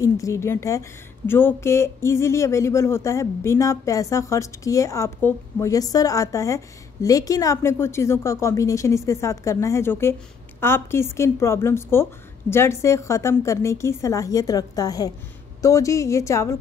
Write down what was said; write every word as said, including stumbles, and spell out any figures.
Ingredient है जो कि इजीली अवेलेबल होता है, बिना पैसा खर्च किए आपको मुयस्सर आता है। लेकिन आपने कुछ चीज़ों का कॉम्बिनेशन इसके साथ करना है जो कि आपकी स्किन प्रॉब्लम्स को जड़ से ख़त्म करने की सलाहियत रखता है। तो जी ये चावल।